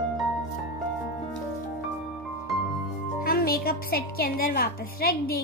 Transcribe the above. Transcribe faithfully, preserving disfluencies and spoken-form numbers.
हम makeup set के अंदर वापस रख देंगे।